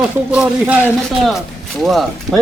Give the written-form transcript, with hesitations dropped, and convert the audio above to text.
છોકરો રિહાય નકર. હોવે.